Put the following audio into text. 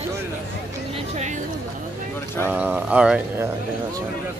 You want to try a little guava? All right, yeah, that's right.